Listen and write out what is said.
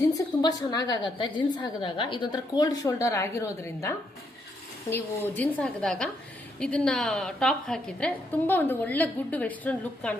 ಜೀನ್ಸಿಗೆ ತುಂಬ ಚೆನ್ನಾಗಾಗತ್ತೆ. ಜೀನ್ಸ್ ಹಾಕಿದಾಗ ಇದೊಂಥರ ಕೋಲ್ಡ್ ಶೋಲ್ಡರ್ ಆಗಿರೋದ್ರಿಂದ ನೀವು ಜೀನ್ಸ್ ಹಾಕಿದಾಗ ಇದನ್ನ ಟಾಪ್ ಹಾಕಿದ್ರೆ ತುಂಬ ಒಂದು ಒಳ್ಳೆ good western look.